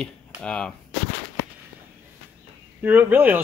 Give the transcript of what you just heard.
You're really